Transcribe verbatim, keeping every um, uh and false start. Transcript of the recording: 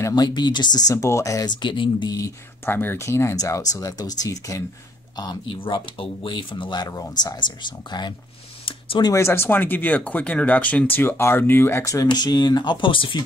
And it might be just as simple as getting the primary canines out so that those teeth can um, erupt away from the lateral incisors, okay? So anyways, I just want to give you a quick introduction to our new x-ray machine. I'll post a few